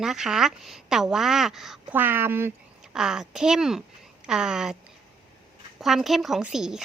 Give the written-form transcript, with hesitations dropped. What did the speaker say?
นะคะ แต่ว่าความ เข้มของสี